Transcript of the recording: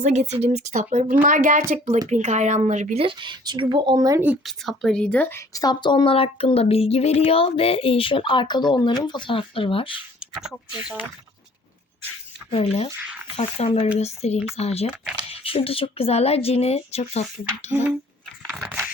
Getirdiğimiz kitapları. Bunlar gerçek Blackpink hayranları bilir. Çünkü bu onların ilk kitaplarıydı. Kitapta onlar hakkında bilgi veriyor ve şöyle arkada onların fotoğrafları var. Çok güzel. Böyle. Ufaktan böyle göstereyim sadece. Şurada çok güzeller. Jennie çok tatlı burada.